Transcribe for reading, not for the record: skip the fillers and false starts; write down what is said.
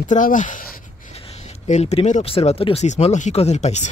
Encontraba el primer observatorio sismológico del país.